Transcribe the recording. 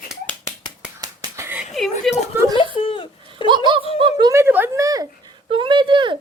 김재범 로메스. 로메드 맞네. 로메드.